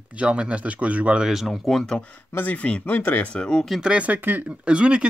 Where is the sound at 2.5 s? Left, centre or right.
Left.